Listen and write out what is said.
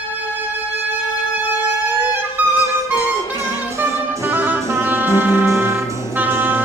(no speech)